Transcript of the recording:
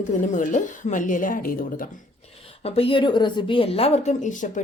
ഇതിന്റെ മുകളിൽ മല്ലിയില ആഡ് ചെയ്ത് കൊടുക്കാം. അപ്പോൾ ഈ ഒരു റെസിപ്പി എല്ലാവർക്കും ഇഷ്ടപ്പെട്ടു.